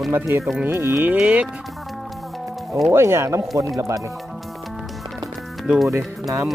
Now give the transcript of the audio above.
มาเทตรงนี้อีก โอ้ยอยากน้ำคนระบาดนี่ ดูดิน้ำ